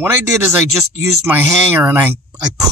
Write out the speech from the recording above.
What I did is I just used my hanger and I